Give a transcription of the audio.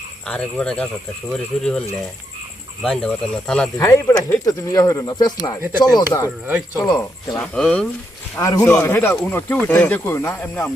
আরেক বড় গাছ আছে, সুপারি চুরি হলে বাইন্দা বাতান না থানা দিবে। হ্যাঁ বেটা, হেইটা তুমি ইয়া হইরো না, ফেস নাই। চলো যাই, চলো। আর হুনো, হেটা হুনো, কেউ টেনশন কইও না, এমনি।